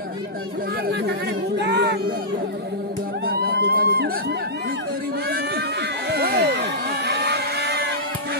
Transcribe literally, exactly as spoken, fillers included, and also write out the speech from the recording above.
Intan Jaya dua satu dua dua nomor delapan lakukan sudah diterima lagi.